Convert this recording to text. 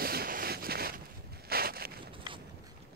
(no speech)